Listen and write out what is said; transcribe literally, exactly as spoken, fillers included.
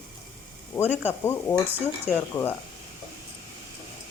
ഒരു cup oats ചേർക്കുക.